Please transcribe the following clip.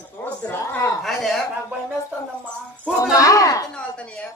చూడొద్దురా. అదే. నాకు భయం వేస్తుందమ్మా. అమ్మా. వాళ్ళతోని.